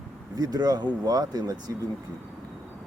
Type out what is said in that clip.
Відреагувати на ці думки.